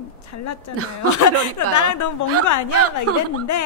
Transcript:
잘났잖아요. 그러니까요. 나랑 너무 먼 거 아니야? 막 이랬는데.